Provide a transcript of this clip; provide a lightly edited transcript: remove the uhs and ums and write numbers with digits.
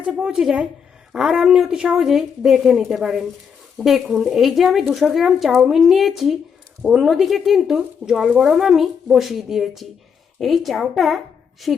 কাছে পৌঁছে যায় আর আপনি অতি সহজেই দেখে নিতে পারেন। দেখুন, এই যে আমি 200 গ্রাম চাউমিন নিয়েছি, অন্যদিকে কিন্তু জল গরম আমি বসিয়ে দিয়েছি। এই চাউটা।